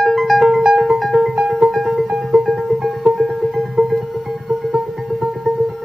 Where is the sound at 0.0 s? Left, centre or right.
Centre.